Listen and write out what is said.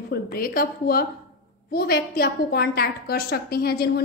Breakup हुआ, वो व्यक्ति आपको कांटेक्ट कर सकते हैं जिन्होंने।